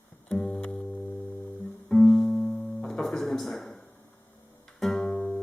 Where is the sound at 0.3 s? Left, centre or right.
Centre.